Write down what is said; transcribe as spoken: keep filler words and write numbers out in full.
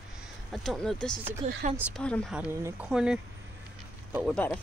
I don't know if this is a good hiding spot. I'm hiding in a corner, but we're about to